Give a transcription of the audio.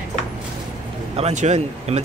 老板，请问你们？